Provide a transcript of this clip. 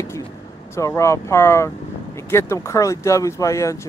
Thank you to Arapara and get them curly W's by Young.